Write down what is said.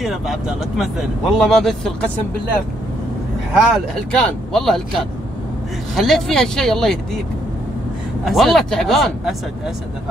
أبو عبد الله تمثل. والله ما مثل قسم بالله، حال هلكان والله هلكان، خليت فيها شيء الله يهديك. أسد. والله تعبان. أسد أسد.